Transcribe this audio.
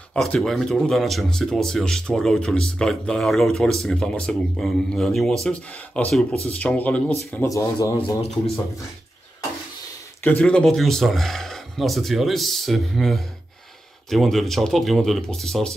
ახდება, იმიტომ რომ დანარჩენ სიტუაციაში თუ არ გავითვალისწინებთ ამ არსებულ ნიუანსებს, არსებულ პროცესის ჩამოყალიბებაც იქნება ძალიან ძალიან ძალიან რთული საკითხი. კეთილი და პატიოსანი. ასეთი არის დღევანდელი ჩართვა, დღევანდელი პოსტის არსი.